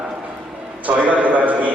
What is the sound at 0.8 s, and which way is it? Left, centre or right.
Speech, right.